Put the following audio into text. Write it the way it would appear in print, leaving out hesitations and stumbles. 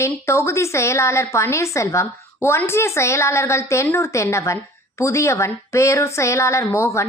தொகுதி செயலாளர் பன்னீர்செல்வம், ஒன்றிய செயலாளர்கள் தென்னூர் தென்னவன், புதியவன், பேரூர் செயலாளர் மோகன்.